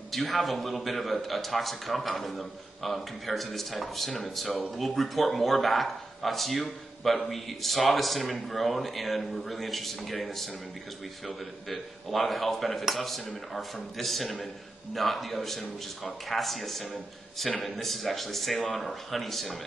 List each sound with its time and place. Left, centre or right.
0.1 s a man's voice: centre